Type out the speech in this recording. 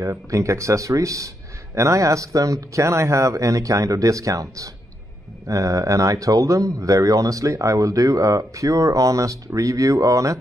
Pinkaccessories, and I asked them, can I have any kind of discount? And I told them very honestly, I will do a pure honest review on it.